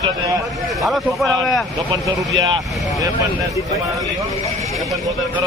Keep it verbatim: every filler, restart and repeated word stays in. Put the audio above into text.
હાલો, super હવે. ચોપનસો રૂપિયા, ત્રેપન ને ત્રેપન બોતેર કરો.